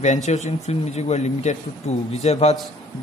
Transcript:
Ventures in film music were limited to two: Vijay Bhatt's.